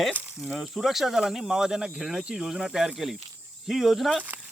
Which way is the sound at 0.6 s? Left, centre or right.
Centre.